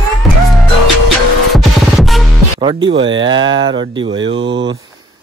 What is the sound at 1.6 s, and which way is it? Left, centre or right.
Music, centre.